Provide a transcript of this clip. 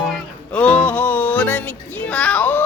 โอ้โห ได้มิกกี้เมาส์